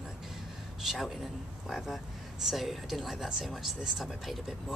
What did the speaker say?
Like shouting and whatever. So I didn't like that so much. So this time I paid a bit more.